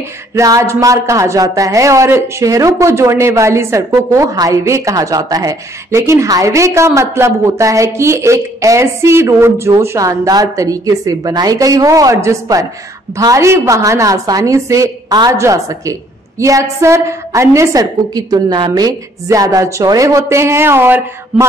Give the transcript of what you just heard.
राजमार्ग कहा जाता है और शहरों को जोड़ने वाली सड़कों को हाईवे कहा जाता है। लेकिन हाईवे का मतलब होता है कि एक ऐसी रोड जो शानदार तरीके से बनाई गई हो और जिस पर भारी वाहन आसानी से आ जा सके। ये अक्सर अन्य सड़कों की तुलना में ज्यादा चौड़े होते हैं और।